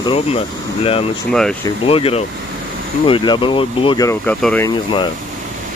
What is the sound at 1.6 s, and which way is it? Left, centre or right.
Speech, left.